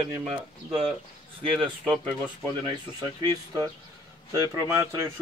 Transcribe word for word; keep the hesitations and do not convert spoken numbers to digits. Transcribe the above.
Da slijede stope Gospodina Isusa Krista, te promatrajući.